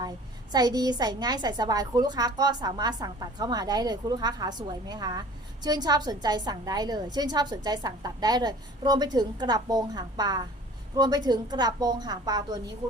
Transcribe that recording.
ใส่ดีใส่ง่ายใส่สบายคุณลูกค้าก็สามารถสั่งตัดเข้ามาได้เลย คุณลูกค้าขาสวยไหมคะชื่นชอบสนใจสั่งได้เลย ชื่นชอบสนใจสั่งตัดได้เลย รวมไปถึงกระโปรงหางปลา รวมไปถึงกระโปรงหางปลาตัวนี้คุณ